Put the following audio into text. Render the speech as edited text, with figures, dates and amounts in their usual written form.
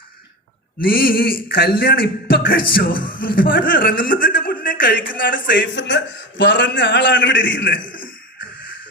നീ കല്യാണം ഇപ്പൊ കഴിച്ചോ, പടം ഇറങ്ങുന്നതിന് മുന്നേ കഴിക്കുന്നതാണ് സേഫ് എന്ന് പറഞ്ഞ ആളാണ് ഇവിടെ ഇരിക്കുന്നത്.